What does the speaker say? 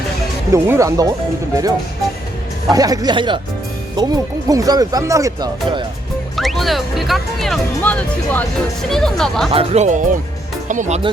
근데 오늘 안 더워? 오늘 좀 내려? 아니, 그게 아니라 너무 꽁꽁 싸면 땀 나겠다, 세아야. 저번에 우리 까꿍이랑 눈 마주치고 아주 친해졌나 봐. 아, 그럼. 한번 봤는.